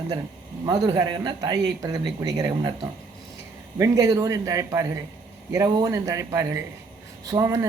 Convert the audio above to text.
சந்திரன். மாதுர்காரகன்னா தாயை பிரதிபலிக்கக்கூடிய கிரகம்னு அர்த்தம். வெண்கதிரோன் என்று அழைப்பார்கள், இரவோன் என்று அழைப்பார்கள், சோமன்.